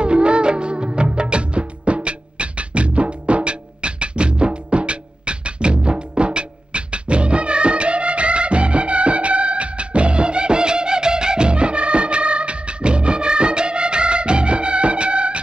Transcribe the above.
(no speech)